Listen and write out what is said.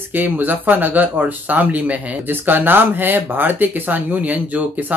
के मुजफ्फरनगर और शामली में है, जिसका नाम है भारतीय किसान यूनियन, जो किसान।